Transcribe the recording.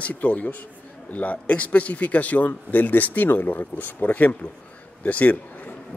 Transitorios, la especificación del destino de los recursos. Por ejemplo, decir,